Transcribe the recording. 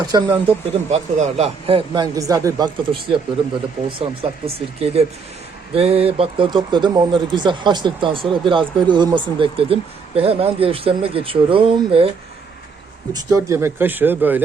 Bahçemden topladım baklalarla hemen güzel bir bakla turşusu yapıyorum. Böyle bol sarımsaklı, sirkeli ve baklaları topladım. Onları güzel haşladıktan sonra biraz böyle ılımasını bekledim. Ve hemen diğer işlemime geçiyorum ve 3-4 yemek kaşığı böyle.